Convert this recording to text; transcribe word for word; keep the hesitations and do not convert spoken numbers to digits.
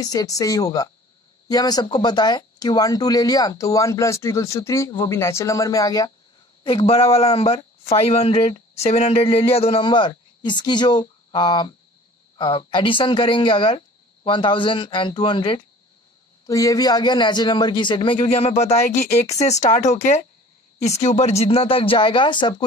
Set से ही होगा। ये हमें सबको पता है कि वन टू ले लिया तो one plus two equals to three, वो भी नेचुरल नंबर में आ गया। एक बड़ा वाला number five hundred seven hundred ले लिया दो नंबर, इसकी जो एडिशन करेंगे अगर one thousand and two hundred, तो ये भी आ गया नेचुरल नंबर की सेट में, क्योंकि हमें पता है कि एक से स्टार्ट होके इसके ऊपर जितना तक जाएगा सब कुछ।